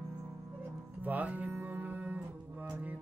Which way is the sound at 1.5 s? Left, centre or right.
Right.